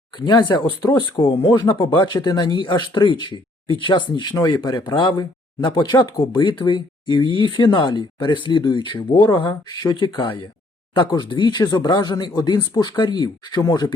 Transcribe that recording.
Князя Острозького можна побачити на ній аж тричі – під час нічної переправи, на початку битви і в її фіналі, переслідуючи ворога, що тікає. Також двічі зображений один з пушкарів, що може